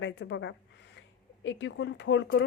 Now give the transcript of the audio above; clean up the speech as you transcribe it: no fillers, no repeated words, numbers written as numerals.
करायचं बघा, एकीकडून फोल्ड करून.